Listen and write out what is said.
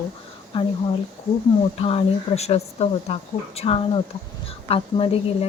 आणि हॉल खूप मोठा आणि प्रशस्त होता, खूप छान होता. आतमध्ये गेल्या.